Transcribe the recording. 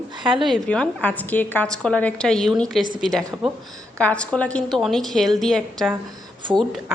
Hello everyone, আজকে কাঁচকলার একটা ইউনিক রেসিপি দেখাবো। কাঁচকলা কিন্তু অনেক হেলদি একটা ফুড।